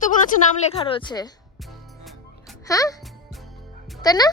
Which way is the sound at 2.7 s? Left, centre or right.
Centre.